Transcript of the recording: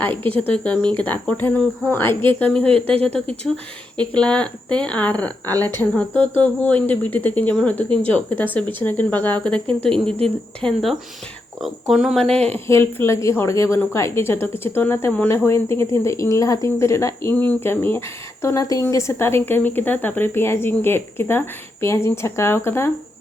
ᱟᱡ ᱜᱮ ᱡᱷᱚᱛᱚᱭ ᱠᱟᱹᱢᱤ ᱠᱟᱫᱟ᱾ ᱟᱠᱚ ᱴᱷᱮᱱ ᱦᱚᱸ ᱟᱡ ᱜᱮ ᱠᱟᱹᱢᱤ ᱦᱩᱭᱩᱜ ᱛᱟᱭᱟ ᱡᱷᱚᱛᱚ ᱠᱤᱪᱷᱩ ᱮᱠᱞᱟ ᱛᱮ, ᱟᱨ ᱟᱞᱮ ᱴᱷᱮᱱ ᱦᱚᱸ᱾ ᱛᱚ ᱛᱚᱵᱩ ᱤᱧ ᱫᱚ ᱵᱤᱴᱤ ᱛᱟᱹᱠᱤᱱ ᱡᱮᱢᱚᱱ ᱦᱚᱭᱛᱳ ᱠᱤᱱ ᱡᱚᱜ ᱠᱮᱫᱟ ᱥᱮ ᱵᱤᱪᱷᱱᱟᱹ ᱠᱤᱱ ᱵᱟᱜᱟᱣ ᱠᱮᱫᱟ, ᱠᱤᱱᱛᱩ ᱤᱧ ᱫᱤᱫᱤ ᱴᱷᱮᱱ ᱫᱚ ᱠᱳᱱᱳ ᱢᱟᱱᱮ ᱦᱮᱞᱯ ᱞᱟᱹᱜᱤᱫ ᱦᱚᱲ ᱜᱮ ᱵᱟᱹᱱᱩᱜ ᱠᱚᱣᱟ, ᱟᱡ ᱜᱮ ᱡᱷᱚᱛᱚ ᱠᱤᱪᱷᱩ᱾ ᱛᱚ ᱚᱱᱟᱛᱮ ᱢᱚᱱᱮ ᱦᱩᱭᱮᱱ ᱛᱤᱧᱟᱹ ᱛᱮᱦᱮᱧ ᱫᱚ ᱤᱧ ᱞᱟᱦᱟᱛᱤᱧ ᱵᱮᱨᱮᱫᱼᱟ, ᱤᱧᱤᱧ ᱠᱟᱹᱢᱤᱭᱟ᱾ ᱛᱚ ᱚᱱᱟᱛᱮ ᱤᱧ ᱜᱮ ᱥᱮᱛᱟᱜ ᱨᱤᱧ ᱠᱟᱹᱢᱤ ᱠᱮᱫᱟ, ᱛᱟᱨᱯᱚᱨᱮ ᱯᱮᱸᱭᱟᱡᱽ ᱤᱧ ᱜᱮᱫ ᱠᱮᱫᱟ, ᱯᱮᱸᱭᱟᱡᱽ ᱤᱧ ᱪᱷᱟᱠᱟᱣ ᱠᱟᱫᱟ᱾